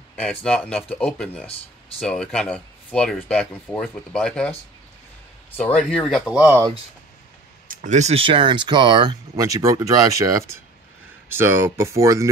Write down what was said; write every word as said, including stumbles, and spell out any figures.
And it's not enough to open this. So it kind of flutters back and forth with the bypass. So right here we got the logs. This is Sharon's car when she broke the drive shaft. So before the new